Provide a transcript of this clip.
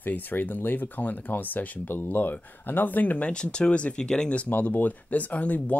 V3, then leave a comment in the comment section below. Another thing to mention too is if you're getting this motherboard, there's only one